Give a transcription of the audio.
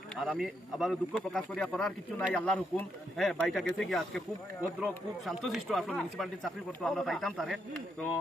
আর আমি আবারও দুঃখ প্রকাশ করিয়া, করার কিছু নাই, আল্লাহর হুকুম। হ্যাঁ, ভাইটা গেছে গিয়া আজকে। খুব ভদ্র, খুব শান্তশিষ্ট আসলো, মিউনিসিপ্যালিটির চাকরি করতো, আমরা পাইতাম তারে। তো।